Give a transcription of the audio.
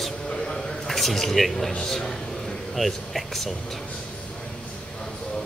That's easily 8 minus. That is excellent.